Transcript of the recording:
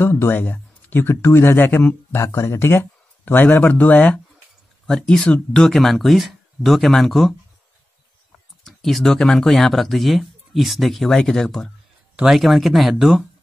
तो 2 आएगा, क्योंकि 2 इधर जाके भाग करेगा, ठीक है। तो y बराबर 2 आया और इस दो के मान को, इस दो के मान को, इस दो के मान को यहाँ पर रख दीजिए, इस देखिए y के जगह पर, तो y के मान कितना है 2।